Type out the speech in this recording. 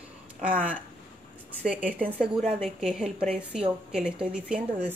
Estén seguras de que es el precio que le estoy diciendo de